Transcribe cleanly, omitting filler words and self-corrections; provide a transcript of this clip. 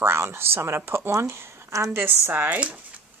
So I'm going to put one on this side.